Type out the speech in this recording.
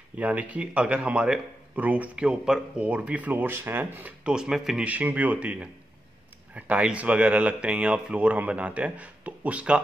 यानी कि अगर हमारे रूफ के ऊपर और भी फ्लोर्स हैं तो उसमें फिनिशिंग भी होती है, टाइल्स वगैरह लगते हैं या फ्लोर हम बनाते हैं, तो उसका।